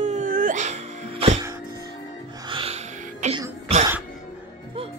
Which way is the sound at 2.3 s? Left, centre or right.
Right.